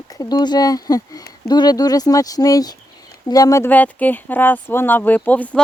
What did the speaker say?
Дуже, дуже, дуже смачний для медведки. Раз вона виповзла.